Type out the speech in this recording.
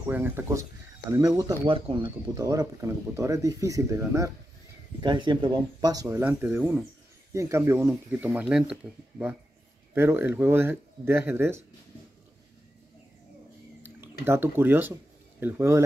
Juegan esta cosa. A mí me gusta jugar con la computadora porque en la computadora es difícil de ganar y casi siempre va un paso adelante de uno, y en cambio uno un poquito más lento, pues va. Pero el juego de ajedrez, dato curioso, el juego del